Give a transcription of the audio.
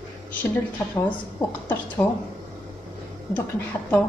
شللت الروز وقطرته، دوك نحطو.